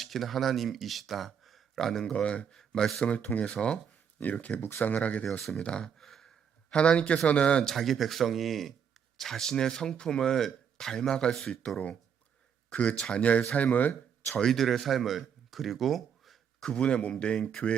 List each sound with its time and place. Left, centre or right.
0.0 s speech: centre
2.2 s speech: left
2.5 s speech: centre
3.0 s speech: left
4.2 s speech: left
5.5 s speech: centre
5.8 s sigh: centre
6.7 s speech: left
7.7 s speech: centre
12.7 s speech: left
13.0 s speech: centre
13.5 s speech: left
14.3 s speech: centre
16.6 s speech: centre